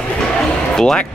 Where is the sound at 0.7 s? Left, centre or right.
Centre.